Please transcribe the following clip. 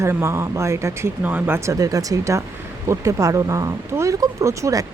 মা, বা এটা ঠিক নয়, বাচ্চাদের কাছে এটা করতে পারো না। তো এরকম প্রচুর।